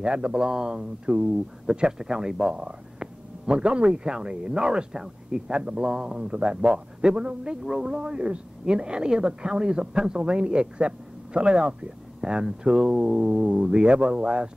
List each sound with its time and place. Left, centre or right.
0.0 s a woman's voice: centre